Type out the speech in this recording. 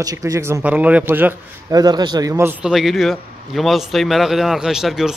Çekilecek, zımparalar yapılacak. Evet arkadaşlar, Yılmaz Usta da geliyor. Yılmaz Usta'yı merak eden arkadaşlar görsün.